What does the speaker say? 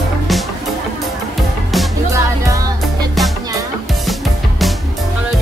Juga ada kecapnya. Kalau